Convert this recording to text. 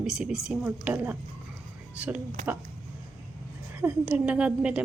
ಬಿಸಿ ಬಿಸಿ ಮುಟ್ಟಲ್ಲ, ಸ್ವಲ್ಪ ತಣ್ಣಗಾದ್ಮೇಲೆ.